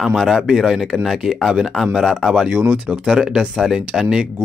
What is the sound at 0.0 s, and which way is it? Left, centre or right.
Speech, centre.